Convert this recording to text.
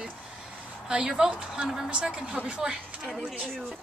your vote on November 2nd or before. And would you?